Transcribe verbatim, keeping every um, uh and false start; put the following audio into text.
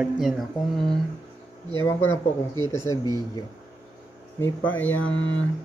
Yan o, kung ewan ko lang po kung kita sa video. May pa yung.